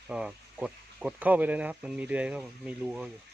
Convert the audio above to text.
ก็กดเข้าไปเลยนะครับ มันมีเดือยครับมีรูเขาอยู่